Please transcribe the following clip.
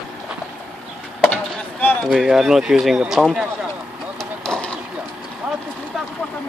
We are not using a pump.